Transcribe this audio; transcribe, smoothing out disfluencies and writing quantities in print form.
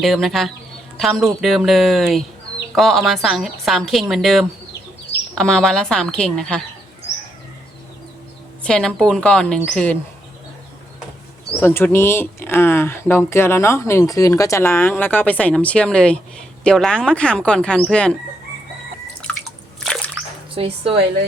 เดิมนะคะทำรูปเดิมเลย ก็เอามาสั่ง3เข่งเหมือนเดิม เอามาวันละ3เข่งนะคะ แช่น้ำปูนก่อน1คืน ส่วนชุดนี้ ดองเกลือแล้วเนาะ1คืนก็จะล้างแล้วก็ไปใส่น้ำเชื่อมเลย เดี๋ยวล้างมะขามก่อนค่ะเพื่อน สวยๆเลย